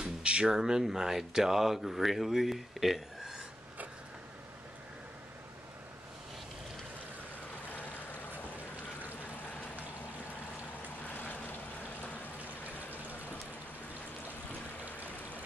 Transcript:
German my dog really is.